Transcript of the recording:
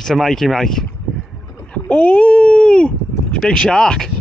To Mikey Mike. Ooh, big shark.